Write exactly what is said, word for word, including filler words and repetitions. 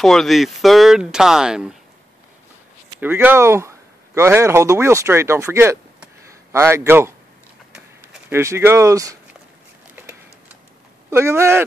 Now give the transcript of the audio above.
For the third time. Here we go. Go ahead, hold the wheel straight, don't forget. All right, go. Here she goes. Look at that.